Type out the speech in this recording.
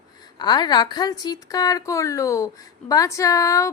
আর রাখাল চিৎকার করলো, বাঁচাও।